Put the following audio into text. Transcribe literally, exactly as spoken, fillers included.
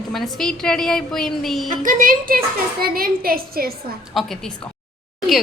మన sweet ready అయిపోయింది. అక్క, నేను టేస్ట్ చేస్తా, నేను టేస్ట్ చేస్తా. ఓకే, తీసుకో. ఓకే.